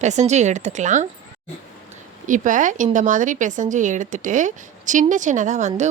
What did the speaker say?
பிசைஞ்சு எடுத்துக்கலாம். இப்போ இந்த மாதிரி பிசைஞ்சு எடுத்துட்டு சின்ன சின்னதாக வந்து